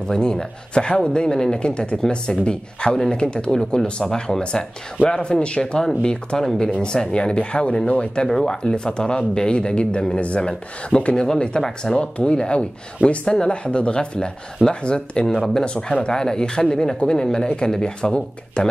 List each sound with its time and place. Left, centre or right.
0.1 s speech: centre
4.0 s speech: centre
4.4 s speech: left